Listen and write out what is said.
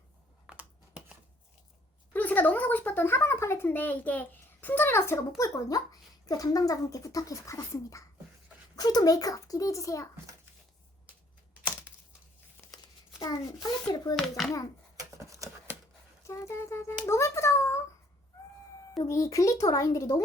그리고 제가 너무 사고 싶었던 하바나 팔레트인데 이게 품절이라서 제가 못 구했거든요. 그 담당자분께 부탁해서 받았습니다. 쿨 톤 메이크업 기대해주세요. 일단 팔레트를 보여드리자면 짜자자자, 너무 예쁘죠? 여기 이 글리터 라인들이 너무